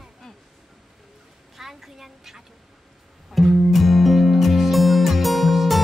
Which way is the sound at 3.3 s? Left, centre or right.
Centre.